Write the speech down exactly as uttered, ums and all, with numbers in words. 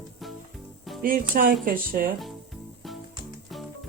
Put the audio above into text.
Bir çay kaşığı.